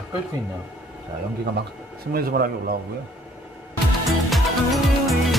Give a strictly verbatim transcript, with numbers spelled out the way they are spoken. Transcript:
끓고 있네요. 자, 연기가 막 스물스물하게 올라오고요.